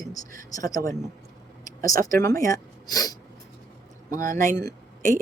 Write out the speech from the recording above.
Sa katawan mo. As after mamaya, mga 9